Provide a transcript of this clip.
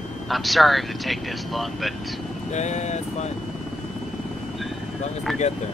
I'm sorry to take this long, but... Yeah, it's fine. As long as we get there.